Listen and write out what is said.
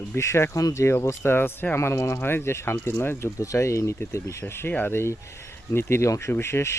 বিশ্ব এখন যে অবস্থা আছে, আমার মনে হয় যে শান্তি নয় যুদ্ধ চাই, এই নীতিতে বিশ্বাসী। আর এই নীতিরই অংশবিশেষ।